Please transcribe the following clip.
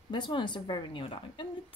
This one is a very new dog, and it's